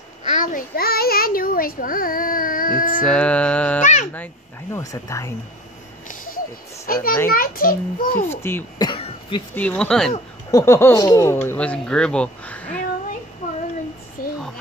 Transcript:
I was right, I knew it was wrong. It's nine. I know it's a time. It's 1951. Whoa! It was Gribble. I always want to see. Oh.